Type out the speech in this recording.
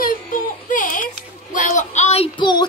Bought this. Well, I bought.